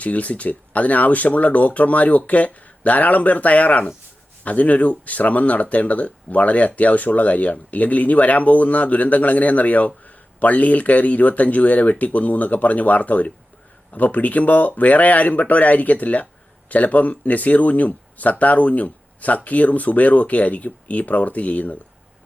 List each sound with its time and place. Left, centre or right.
0.0 s speech: left